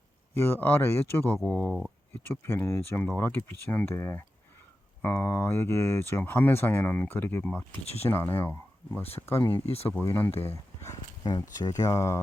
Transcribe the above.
이 아래 이쪽하고 이쪽 편이 지금 노랗게 비치는데 여기 지금 화면상에는 그렇게 막 비치진 않아요. 뭐 색감이 있어 보이는데 제가.